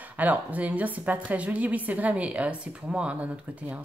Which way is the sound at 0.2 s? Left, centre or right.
Right.